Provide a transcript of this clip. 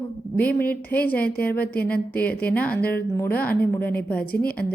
2 minute થઈ જાય ત્યારબાદ તેના અંદર મૂળા અને મૂળાની ભાજીની અંદર.